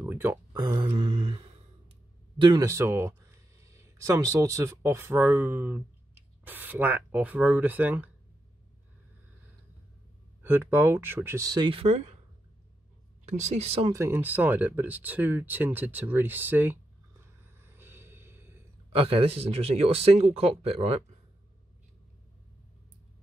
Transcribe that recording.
We got Dunosaur, some sort of off-road, flat off-roader thing. Hood bulge, which is see-through. You can see something inside it, but it's too tinted to really see. Okay, this is interesting. You got a single cockpit, right?